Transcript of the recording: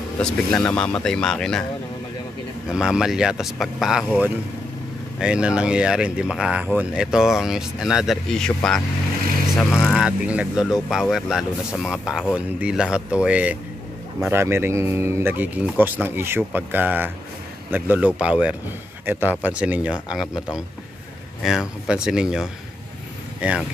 Tapos biglang namamatay makina. Oo, namamalya makina. Namamalya, tapos pagpaahon, ayun na nangyayari, hindi makaahon. Ito ang another issue pa sa mga ating naglo-low power, lalo na sa mga paahon. Hindi lahat to eh, marami ring nagiging cause ng issue pagka naglo-low power. Ito, pansin ninyo, angat mo tong. Ayan, kung pansin ninyo. Ayan.